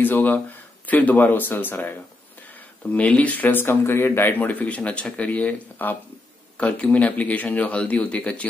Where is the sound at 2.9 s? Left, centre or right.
Left.